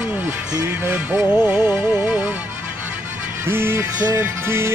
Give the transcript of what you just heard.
Dušin bol. Pišem ti.